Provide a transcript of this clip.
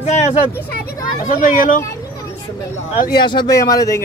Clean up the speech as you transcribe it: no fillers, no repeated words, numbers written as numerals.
असद, असद भाई ये लो, ये असद भाई हमारे देंगे।